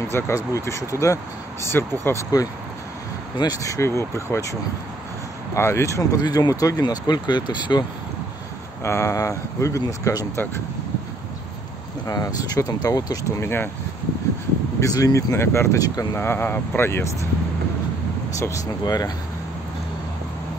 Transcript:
Заказ будет еще туда, с Серпуховской, значит, еще его прихвачу. А вечером подведем итоги, насколько это все выгодно, скажем так, с учетом того, что у меня безлимитная карточка на проезд, собственно говоря.